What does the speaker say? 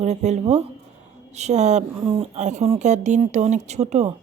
করে ফেলবো। এখনকার দিন তো অনেক ছোট।